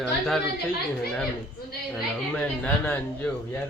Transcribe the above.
અંધારું થઈ ગયું છે ને આમે. અને અમે નાના ને જો યાર.